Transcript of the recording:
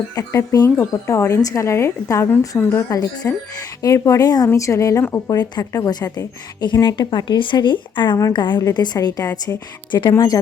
একটা পিঙ্ক, ওপরটা অরেঞ্জ কালারের, দারুণ সুন্দর কালেকশন। এরপরে আমি চলে এলাম ওপরের থাকটা গোছাতে। এখানে একটা পাটের শাড়ি আর আমার গায়ে হলুদের শাড়িটা আছে, যেটা মা।